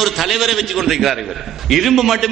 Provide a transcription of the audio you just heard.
ஒரு தலைவரை வச்சு கொண்டிருக்கிறார் இவர். இரும்பு மட்டும்.